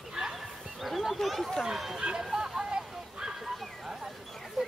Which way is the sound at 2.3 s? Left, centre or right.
Centre.